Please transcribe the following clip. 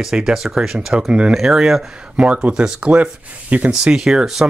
A desecration token in an area marked with this glyph. You can see here some